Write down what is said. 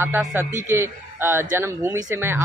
माता सती के जन्मभूमि से मैं।